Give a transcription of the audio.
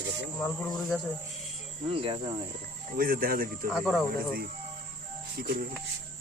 মাল পুরোপুরি গেছে। গেছে অনেক। ওই যে দেখা যায় ভিতরে। আকরাও দেখো। কি করবে?